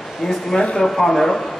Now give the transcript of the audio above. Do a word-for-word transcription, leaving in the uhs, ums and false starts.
Instrumental panel.